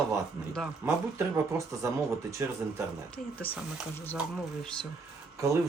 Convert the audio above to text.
Ватний. Да. Мабуть, треба просто замовити через інтернет. Та я те саме кажу, замовив все. Коли